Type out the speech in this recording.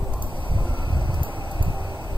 (no speech)